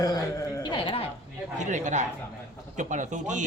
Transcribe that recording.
ที่ไหนก็ได้ คิดอะไรก็ได้ จบการต่อสู้ที่